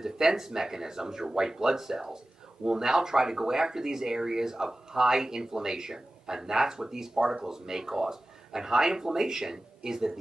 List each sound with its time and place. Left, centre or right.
0.0 s speech: centre